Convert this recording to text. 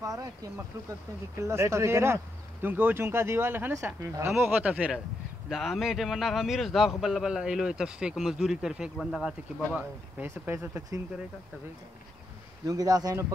پارہ کہ مخلوق آک تینکہ قلعہ اس تفیرہ، دنکہ او چنکا دیوال ءِ خنسہ، ہموخہ تفیرہ۔ دا ہمے ٹائم ہنداخہ امیر ئس، داخہ بھلا بھلا ایلو ءِ تفیکہ، مزدوری کرفیکہ بندغ آتے کہ بابا پیسہ پیسہ تقسیم کریکہ، تفیکہ۔ دنکہ داسہ اینو۔